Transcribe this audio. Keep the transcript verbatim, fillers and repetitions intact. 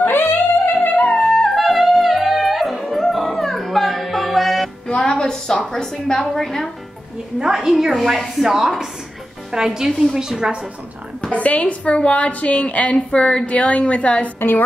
You wanna have a sock wrestling battle right now? Yeah, not in your wet socks. But I do think we should wrestle sometime. Thanks for watching and for dealing with us. Any